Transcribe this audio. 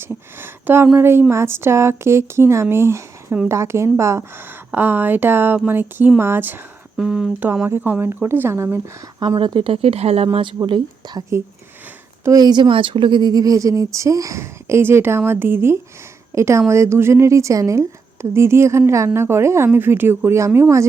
তো আপনারা এই মাছটা কে কী নামে ডাকেন বা এটা মানে কী মাছ, তো আমাকে কমেন্ট করে জানাবেন। আমরা তো এটাকে ঢেলা মাছ বলেই থাকি। তো এই যে মাছগুলোকে দিদি ভেজে নিচ্ছে, এই যে এটা আমার দিদি, এটা আমাদের দুজনেরই চ্যানেল। তো দিদি এখানে রান্না করে, আমি ভিডিও করি, আমিও মাঝে।